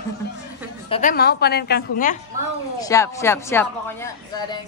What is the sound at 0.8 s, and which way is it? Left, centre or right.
A woman's voice, centre.